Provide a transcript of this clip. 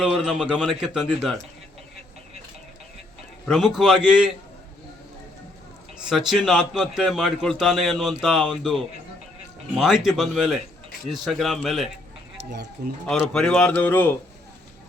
ಅವರು ನಮ್ಮ ಗಮನಕ್ಕೆ ತಂದಿದ್ದಾರೆ. ಪ್ರಮುಖವಾಗಿ ಸಚಿನ್ ಆತ್ಮಹತ್ಯೆ ಮಾಡಿಕೊಳ್ತಾನೆ ಅನ್ನುವಂಥ ಒಂದು ಮಾಹಿತಿ ಬಂದ ಮೇಲೆ ಇನ್ಸ್ಟಾಗ್ರಾಮ್ ಮೇಲೆ ಅವರ ಪರಿವಾರದವರು.